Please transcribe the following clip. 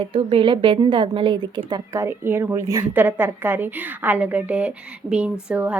ಆಯಿತು. ಬೇಳೆ ಬೆಂದಾದಮೇಲೆ ಇದಕ್ಕೆ ತರಕಾರಿ ಏನು ಉಳ್ದಿರೋ ತರಕಾರಿ, ಆಲೂಗಡ್ಡೆ, ಬೀನ್ಸು.